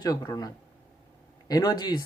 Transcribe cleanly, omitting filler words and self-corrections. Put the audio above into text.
적으로는 에너지.